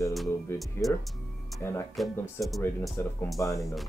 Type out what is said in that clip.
A little bit here, and I kept them separated instead of combining them.